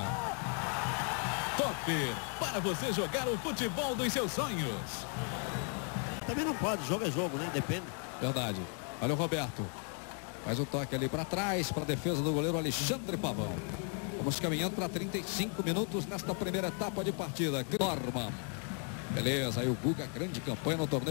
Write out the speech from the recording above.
Topper, para você jogar o futebol dos seus sonhos. Também não pode, jogo é jogo, né? Depende. Verdade. Olha o Roberto. Faz um toque ali para trás, para a defesa do goleiro Alexandre Pavão. Vamos caminhando para 35 minutos nesta primeira etapa de partida. Norman. Beleza, aí o Guga, grande campanha no torneio.